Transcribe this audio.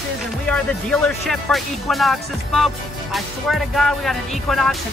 And we are the dealership for Equinoxes, folks. I swear to God, we got an Equinox in